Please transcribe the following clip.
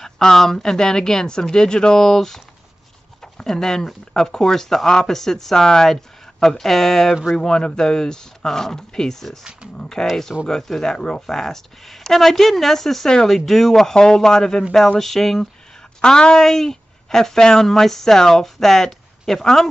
And then again, some digitals. And then, of course, the opposite side of every one of those pieces. Okay, so we'll go through that real fast. And I didn't necessarily do a whole lot of embellishing. I have found myself that if I'm